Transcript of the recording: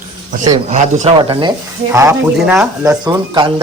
Same हा दुसरा वाटाणे, हा पुदिना, लसूण, कांदा.